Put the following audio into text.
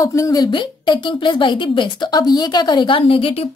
Opening will be taking place by the base. तो अब ये क्या करेगा, नेगेटिव।